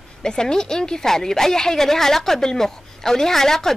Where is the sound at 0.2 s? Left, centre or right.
Centre.